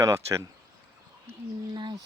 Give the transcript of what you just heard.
কেন আছেন? না।